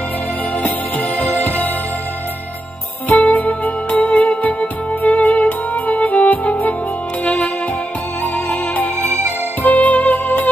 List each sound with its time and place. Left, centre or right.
0.6 s music: left
3.1 s music: left